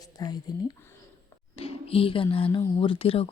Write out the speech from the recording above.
ಇದ್ದೀನಿ. ಈಗ ನಾನು ಹುರಿದಿರೋ.